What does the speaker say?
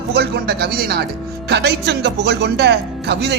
புகழ் கொண்ட கவிதை நாடு, கடைச்சங்க புகழ் கொண்ட கவிதை.